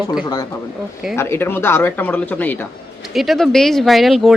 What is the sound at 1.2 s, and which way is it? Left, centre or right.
Speech, centre.